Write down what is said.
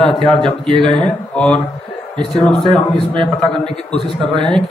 हथियार जब्त किए गए हैं और निश्चित रूप से हम इसमें पता करने की कोशिश कर रहे हैं।